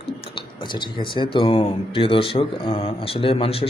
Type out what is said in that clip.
আচ্ছা, ঠিক আছে। তো প্রিয় দর্শক, আসলে মানুষের।